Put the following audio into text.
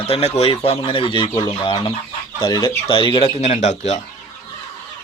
തന്നെ കോഴി ഫാം ഇങ്ങനെ വിജയിക്കുള്ളൂ. കാരണം തരികിടക്ക് ഇങ്ങനെ ഉണ്ടാക്കുക.